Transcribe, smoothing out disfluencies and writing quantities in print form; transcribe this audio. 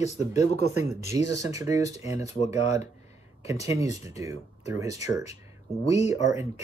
It's the biblical thing that Jesus introduced, and it's what God continues to do through his church. We are in